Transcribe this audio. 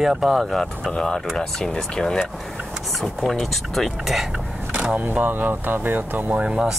ヤバーガーとかがあるらしいんですけどね、そこにちょっと行ってハンバーガーを食べようと思います。